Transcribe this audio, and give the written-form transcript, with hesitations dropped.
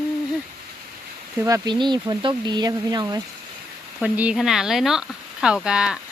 ถือว่าปีนี้ฝนตกดีแล้วพี่น้องเอ้ย ฝนดีขนาดเลยเนาะ ข้าวกะ